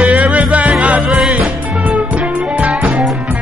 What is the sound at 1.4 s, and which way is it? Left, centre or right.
Music, right.